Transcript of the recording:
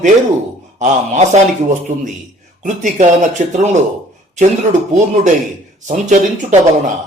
పేరు ఆ మాసానికి వస్తుంది. కృత్తికా నక్షత్రంలో చంద్రుడు పూర్ణుడై సంచరించుట వలన.